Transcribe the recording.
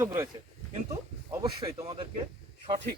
রয়েছে, কিন্তু অবশ্যই তোমাদেরকে সঠিক।